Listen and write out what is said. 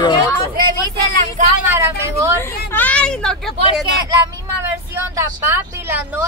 Revisen la cámara mejor. Ay, no, qué pena. Porque la misma versión da papi, la no.